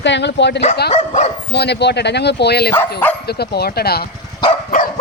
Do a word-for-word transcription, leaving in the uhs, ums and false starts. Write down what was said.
ഞങ്ങൾ പോട്ടെ ലുക്ക, മോനെ പോട്ടെടാ, ഞങ്ങൾ പോയല്ലേ പറ്റൂ. ഇതൊക്കെ പോട്ടെടാ.